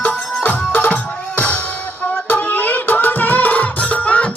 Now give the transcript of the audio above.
গুণে।